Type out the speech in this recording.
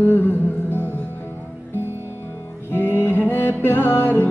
ये है प्यार।